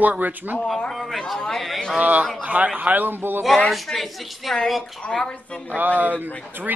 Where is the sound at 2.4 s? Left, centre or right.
Right.